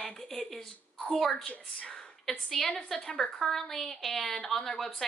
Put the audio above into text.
And it is gorgeous. It's the end of September currently, and on their website